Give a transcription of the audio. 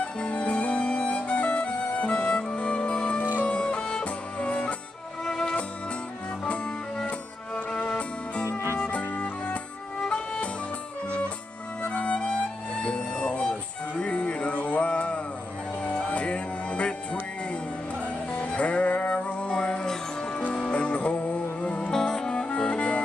Been on the street a while, in between heroin and whore.